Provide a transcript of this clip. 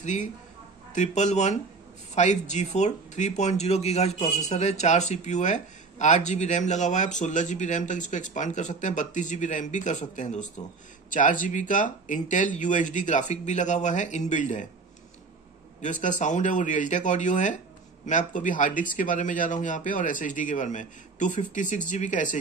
3115 G4 3.0 GHz processor है, 4 CPU है, 8 GB RAM लगा हुआ है। आप 16 GB RAM तक इसको एक्सपांड कर सकते हैं, 32 GB RAM भी कर सकते हैं दोस्तों। 4 GB का इंटेल UHD graphic भी लगा हुआ है, इनबिल्ड है। जो इसका साउंड है वो रियलटेक ऑडियो है। मैं आपको अभी हार्ड डिस्क के बारे में जा रहा हूँ यहाँ पे और SSD के बारे में। 256 GB का SSD।